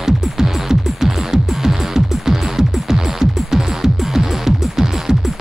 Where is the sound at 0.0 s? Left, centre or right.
Centre.